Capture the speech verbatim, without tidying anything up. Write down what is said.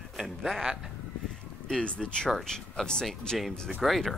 And that is the Church of Saint James the Greater.